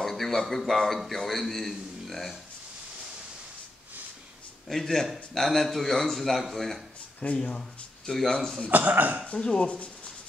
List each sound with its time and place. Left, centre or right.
0.0 s a man's voice: centre
4.7 s a man's voice: centre
7.3 s speech: left
8.4 s speech: centre
8.6 s speech: right
9.4 s speech: left